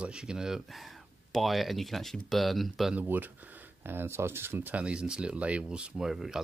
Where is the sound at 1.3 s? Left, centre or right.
Centre.